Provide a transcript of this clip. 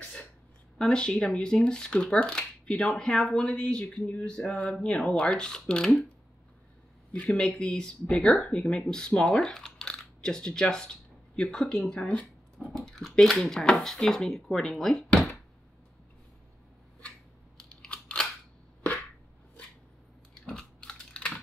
On a sheet, I'm using a scooper. If you don't have one of these, you can use a large spoon. You can make these bigger, you can make them smaller. Just adjust your cooking time, baking time, excuse me, accordingly.